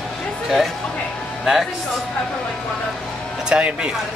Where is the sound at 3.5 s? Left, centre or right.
Centre.